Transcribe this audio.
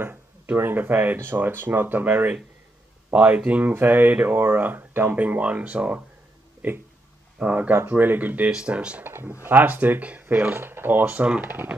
During the fade, so it's not a very biting fade or a dumping one, so it got really good distance. The plastic feels awesome.